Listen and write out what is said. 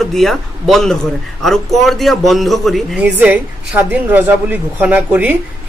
দিয়া বন্ধ কৰে আৰু কৰ দিয়া বন্ধ কৰি নিজেই স্বাধীন ৰজা বুলি ঘোষণা কৰি।